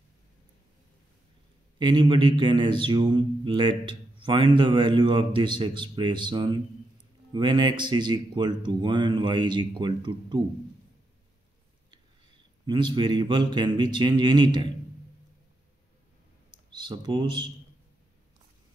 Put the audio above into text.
Anybody can assume, let find the value of this expression when x is equal to 1 and y is equal to 2. Means variable can be changed anytime. Suppose